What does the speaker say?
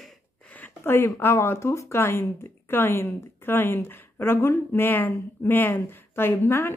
طيب أو عطوف kind، kind، kind. رجل man، man. طيب مع.